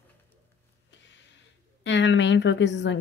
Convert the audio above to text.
And the main focus is on